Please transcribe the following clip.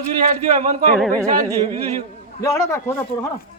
મજૂરી હેડતી હોય, મને કહો, હું પૈસા આલી દઉં, બીજું શું? લે હડો તાર ખોટા પૂરો હડો.